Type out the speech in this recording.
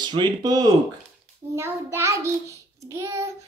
Read book. No, Daddy. Good.